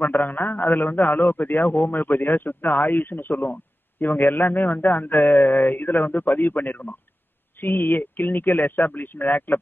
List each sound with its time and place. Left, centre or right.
0.0 s a man's voice: left